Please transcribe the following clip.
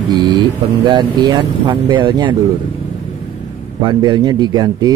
Di penggantian fanbelnya dulu. Fanbelnya diganti